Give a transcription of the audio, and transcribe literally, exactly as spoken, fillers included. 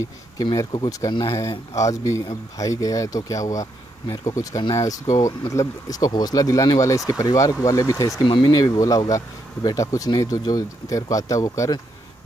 कि मेरे को कुछ करना है, आज भी अब भाई गया है तो क्या हुआ, मेरे को कुछ करना है। इसको मतलब इसको हौसला दिलाने वाले इसके परिवार वाले भी थे, इसकी मम्मी ने भी बोला होगा कि बेटा कुछ नहीं, तो जो तेरे को आता है वो कर।